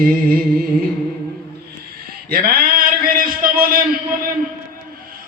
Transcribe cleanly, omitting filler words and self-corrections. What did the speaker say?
এবার ফেরেশতা বলেন,